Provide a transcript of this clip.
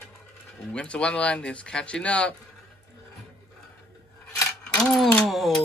Winter Wonderland is catching up. Oh.